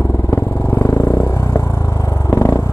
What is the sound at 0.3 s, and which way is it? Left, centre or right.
Vehicle, left.